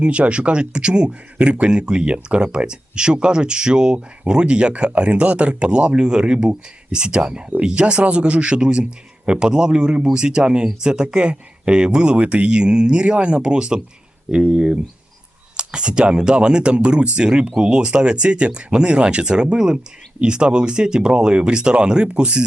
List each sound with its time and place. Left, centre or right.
0.0 s speech: right